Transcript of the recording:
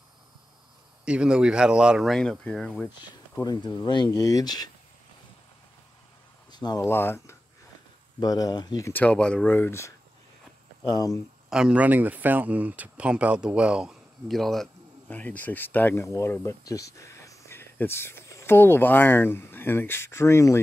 Even though we've had a lot of rain up here, which according to the rain gauge, it's not a lot, but you can tell by the roads. I'm running the fountain to pump out the well, get all that, I hate to say stagnant water, but just it's full of iron and extremely